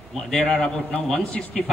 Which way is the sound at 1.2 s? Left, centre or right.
Left.